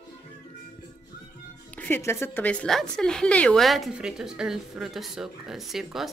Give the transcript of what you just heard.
فيه ثلاثة طبيصلات، الحليوات، ال frutos secos.